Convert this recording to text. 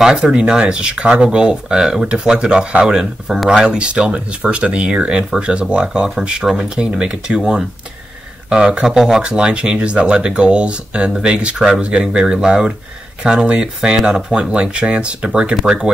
5:39, it's a Chicago goal deflected off Howden from Riley Stillman, his first of the year and first as a Blackhawk from Stroman Kane to make it 2-1. A couple Hawks line changes that led to goals, and the Vegas crowd was getting very loud. Connolly fanned on a point-blank chance to break it breakaway.